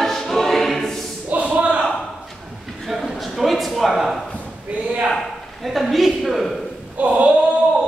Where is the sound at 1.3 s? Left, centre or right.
Right.